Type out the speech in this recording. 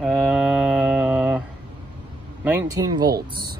19 volts.